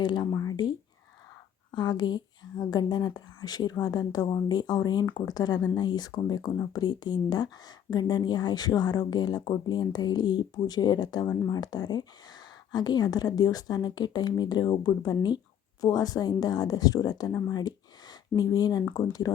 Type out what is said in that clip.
ಎಲ್ಲ ಮಾಡಿ, ಹಾಗೆ ಗಂಡನ ಹತ್ರ ಆಶೀರ್ವಾದನ ತೊಗೊಂಡು ಅವ್ರು ಏನು ಕೊಡ್ತಾರೆ ಅದನ್ನು ಈಸ್ಕೊಬೇಕು ನಾವು ಪ್ರೀತಿಯಿಂದ. ಗಂಡನಿಗೆ ಆಯುಷ್ಯು ಆರೋಗ್ಯ ಎಲ್ಲ ಕೊಡಲಿ ಅಂತ ಹೇಳಿ ಈ ಪೂಜೆ ವ್ರತವನ್ನು ಮಾಡ್ತಾರೆ. ಹಾಗೆ ಯಾವ್ದಾರ ದೇವಸ್ಥಾನಕ್ಕೆ ಟೈಮ್ ಇದ್ದರೆ ಹೋಗ್ಬಿಟ್ಟು ಬನ್ನಿ. ಉಪವಾಸದಿಂದ ಆದಷ್ಟು ವ್ರತನ ಮಾಡಿ. ನೀವೇನು ಅನ್ಕೊತೀರೋ.